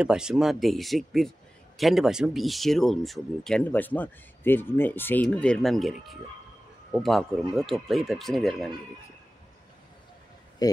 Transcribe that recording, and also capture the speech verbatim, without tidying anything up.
Başıma değişik bir, kendi başıma bir iş yeri olmuş oluyor. Kendi başıma vergimi, şeyimi vermem gerekiyor. O Bağ-Kur'umu da toplayıp hepsini vermem gerekiyor.